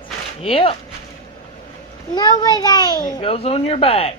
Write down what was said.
Yep. No, it ain't. It goes on your back.